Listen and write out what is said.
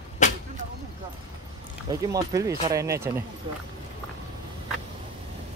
Iki mobil bisa rene jane.